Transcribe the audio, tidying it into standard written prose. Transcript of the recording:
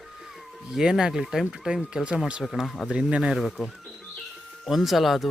ಏನೇ ಆಗಲಿ time to time ಕೆಲಸ ಮಾಡಿಸ್ಬೇಕಣ್ಣ, ಅದ್ರ ಹಿಂದೆನೇ ಇರಬೇಕು. ಒಂದು ಸಲ ಅದು.